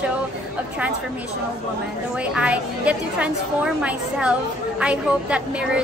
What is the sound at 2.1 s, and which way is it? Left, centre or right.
A woman's voice, centre.